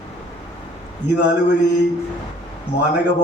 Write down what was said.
ഈ നാലുവരി മാനക.